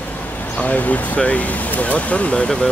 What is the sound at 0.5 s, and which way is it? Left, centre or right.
Speech, left.